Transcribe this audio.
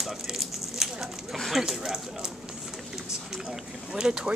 Duct tape. Completely wrapped it up. Okay. What a torch.